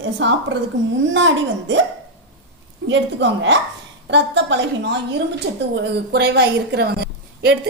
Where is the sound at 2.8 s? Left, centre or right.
Right.